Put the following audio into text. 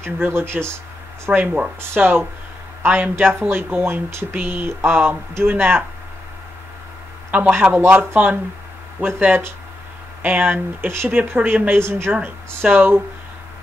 Religious framework. So I am definitely going to be doing that. I'm going to have a lot of fun with it, and it should be a pretty amazing journey. So